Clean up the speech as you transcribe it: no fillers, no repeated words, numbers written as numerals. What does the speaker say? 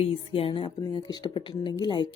ഈസിയാണ്. അപ്പോൾ നിങ്ങൾക്ക് ഇഷ്ടപ്പെട്ടിട്ടുണ്ടെങ്കിൽ ലൈക്ക്.